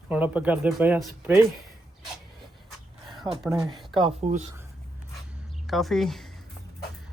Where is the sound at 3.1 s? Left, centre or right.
Centre.